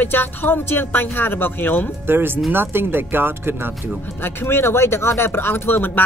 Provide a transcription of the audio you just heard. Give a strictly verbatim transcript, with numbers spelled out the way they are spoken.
ម្ចាស់ធំជាងបញ្ហារបស់ខ្ញុំ There is nothing that God could not do. តែគ្មានអ្វីទាំងអស់ដែលព្រះអង្គធ្វើមិនបាន។